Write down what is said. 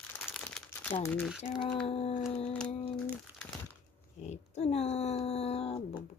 Chan, charan! Ito na.